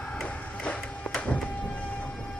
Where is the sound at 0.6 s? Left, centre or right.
Left.